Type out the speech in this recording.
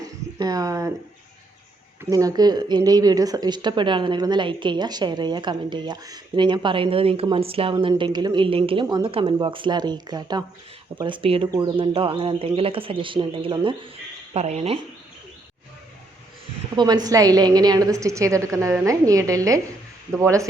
നിങ്ങൾക്ക് എന്റെ ഈ വീഡിയോ ഇഷ്ടപ്പെടുകയാണെന്നുണ്ടെങ്കിൽ ഒന്ന് ലൈക്ക് ചെയ്യുക, ഷെയർ ചെയ്യുക, കമൻറ്റ് ചെയ്യുക. പിന്നെ ഞാൻ പറയുന്നത് നിങ്ങൾക്ക് മനസ്സിലാവുന്നുണ്ടെങ്കിലും ഇല്ലെങ്കിലും ഒന്ന് കമൻറ്റ് ബോക്സിൽ അറിയിക്കുക കേട്ടോ. അപ്പോൾ സ്പീഡ് കൂടുന്നുണ്ടോ, അങ്ങനെ എന്തെങ്കിലുമൊക്കെ സജഷൻ ഉണ്ടെങ്കിൽ ഒന്ന് പറയണേ. അപ്പോൾ മനസ്സിലായില്ലേ എങ്ങനെയാണിത് സ്റ്റിച്ച് ചെയ്തെടുക്കുന്നതെന്ന്? നീഡിൽ ഇതുപോലെ.